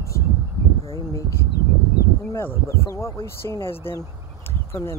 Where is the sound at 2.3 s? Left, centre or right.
Left.